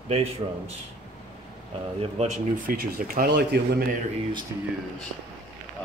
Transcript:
Bass drums. They have a bunch of new features. They're kind of like the Eliminator he used to use.